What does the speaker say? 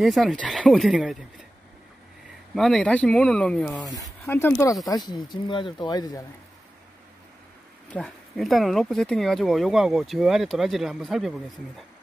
계산을 잘하고 내려가야 됩니다. 만약에 다시 못 올라오면 한참 돌아서 다시 짐 가지고 또 와야 되잖아요. 자, 일단은 로프 세팅해 가지고 요거하고 저 아래 도라지를 한번 살펴보겠습니다.